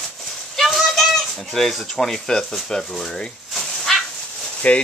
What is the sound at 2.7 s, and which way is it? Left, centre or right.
Speech, centre.